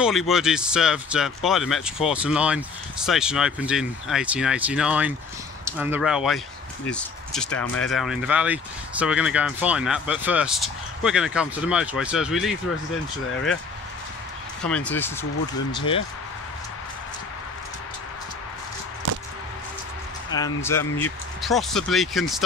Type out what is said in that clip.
Chorleywood is served by the Metropolitan line. Station opened in 1889 and the railway is just down there, down in the valley. So we're going to go and find that, but first we're going to come to the motorway. So as we leave the residential area, come into this little woodland here, and you possibly can